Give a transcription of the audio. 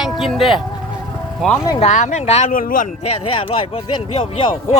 งกินเด้ หอมแมงดาแมงดาล้วนๆแท้ๆ100%เพียวๆโค